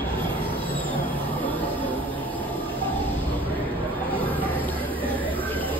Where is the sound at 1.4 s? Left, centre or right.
Centre.